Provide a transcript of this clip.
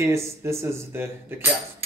This is the cap.